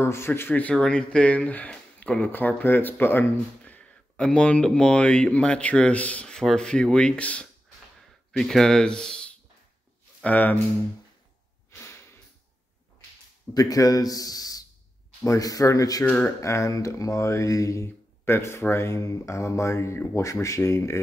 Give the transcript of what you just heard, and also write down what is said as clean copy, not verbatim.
Fridge freezer or anything. Got no carpets, but I'm on my mattress for a few weeks because my furniture and my bed frame and my washing machine